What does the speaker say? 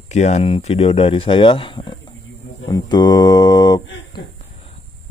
Sekian video dari saya. Untuk